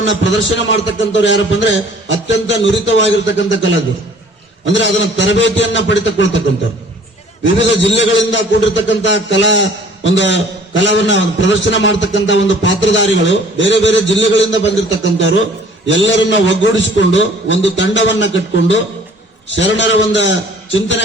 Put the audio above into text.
ಪ್ರದರ್ಶನ ಮಾಡ್ತಕ್ಕಂಥವ್ರು ಯಾರಪ್ಪ ಅಂದ್ರೆ ಅತ್ಯಂತ ನುರಿತವಾಗಿರ್ತಕ್ಕಂಥ ಕಲಾವಿದರು. ಅಂದ್ರೆ ಅದನ್ನ ತರಬೇತಿಯನ್ನ ಪಡೆದುಕೊಳ್ತಕ್ಕಂಥವ್ರು. ವಿವಿಧ ಜಿಲ್ಲೆಗಳಿಂದ ಕೂಡಿರ್ತಕ್ಕಂಥ ಕಲಾವನ್ನ ಪ್ರದರ್ಶನ ಮಾಡ್ತಕ್ಕಂಥ ಒಂದು ಪಾತ್ರಧಾರಿಗಳು ಬೇರೆ ಬೇರೆ ಜಿಲ್ಲೆಗಳಿಂದ ಬಂದಿರತಕ್ಕಂಥವ್ರು ಎಲ್ಲರನ್ನ ಒಗ್ಗೂಡಿಸಿಕೊಂಡು ಒಂದು ತಂಡವನ್ನ ಕಟ್ಕೊಂಡು ಶರಣರ ಒಂದು ಚಿಂತನೆ.